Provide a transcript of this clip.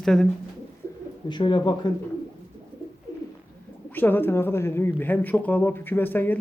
İstedim. Şöyle bakın. Kuşlar zaten arkadaşlar dediğim gibi hem çok kalabalık bir kümesten geldi.